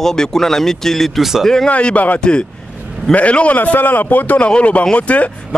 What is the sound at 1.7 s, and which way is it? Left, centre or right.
A man's voice, left.